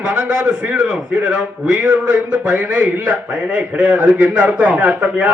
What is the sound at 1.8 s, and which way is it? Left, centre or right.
Speech, right.